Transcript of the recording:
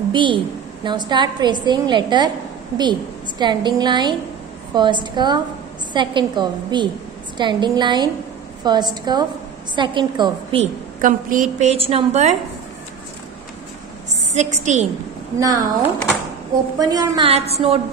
B. Now start tracing letter B. Standing line, first curve, second curve, B. Standing line, first curve, second curve, B. Complete page number 16. Now open your maths notebook.